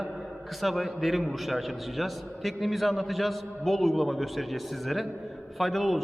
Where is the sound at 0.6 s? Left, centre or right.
Centre.